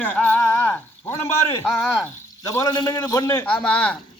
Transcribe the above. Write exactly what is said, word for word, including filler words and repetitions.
ஆ, ஆ, ஆ. போன பாரு. ஆ, ஆ. இந்த போல நின்னுங்குது பொண்ணு. ஆமா.